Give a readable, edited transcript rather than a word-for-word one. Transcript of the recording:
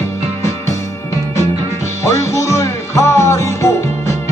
얼굴을 가리고.